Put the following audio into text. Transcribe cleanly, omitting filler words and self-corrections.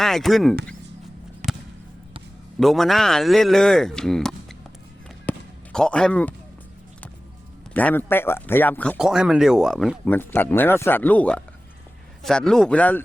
ง่ายขึ้น โดมาหน้าเล่นเลย เคาะให้มัน อย่าให้มันเป๊ะอะพยายามเคาะให้มันเร็วอ่ะมันตัดเหมือนเราสัตว์ลูกอ่ะ สัตว์ลูกเวลา